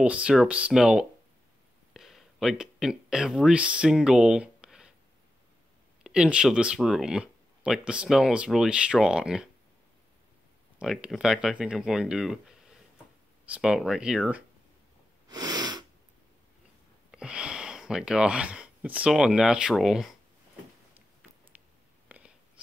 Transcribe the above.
Syrup smell, like, in every single inch of this room. Like, the smell is really strong. Like, in fact, I think I'm going to smell it right here. Oh my god, it's so unnatural.